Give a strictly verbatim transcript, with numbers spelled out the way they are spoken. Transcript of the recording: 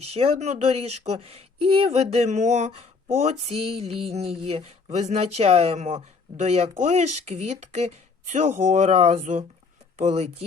Ще одну доріжку і ведемо по цій лінії. Визначаємо, до якої ж квітки цього разу полетів.